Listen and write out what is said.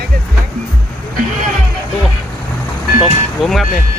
ดูตกหลุมครับนี่